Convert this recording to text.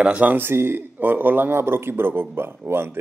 Gransansi, o langa a broki broko kba, want.